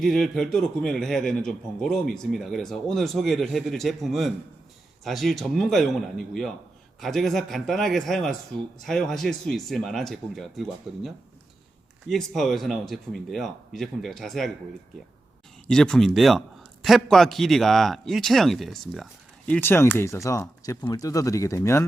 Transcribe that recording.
길이를 별도로 구매를 해야 되는 좀 번거로움이 있습니다. 그래서 오늘 소개를 해드릴 제품은 사실 전문가용은 아니고요. 가정에서 간단하게 사용하실 수 있을 만한 제품을 제가 들고 왔거든요. EX파워에서 나온 제품인데요. 이 제품 제가 자세하게 보여드릴게요. 이 제품인데요. 탭과 길이가 일체형이 되어 있습니다. 일체형이 되어 있어서 제품을 뜯어드리게 되면